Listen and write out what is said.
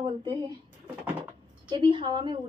बोलते हैं, ये भी हवा में उड़।